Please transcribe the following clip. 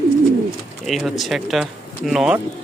এই হচ্ছে একটা নর।